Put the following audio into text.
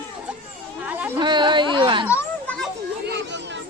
होय, विवान.